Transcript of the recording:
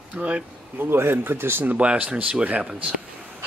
All right, we'll go ahead and put this in the blaster and see what happens.